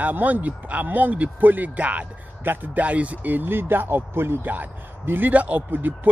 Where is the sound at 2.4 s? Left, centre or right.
Right.